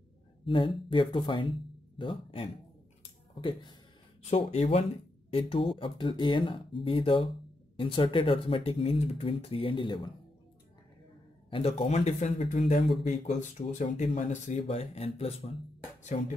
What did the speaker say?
Then we have to find the n. Okay, so a1, a2 up till an be the inserted arithmetic means between 3 and 11, and the common difference between them would be equals to 17 minus 3 by n plus 1. 17.